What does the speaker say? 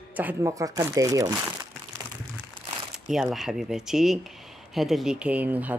حتى حد ما قد عليهم. يلا حبيباتي، هذا اللي كاين.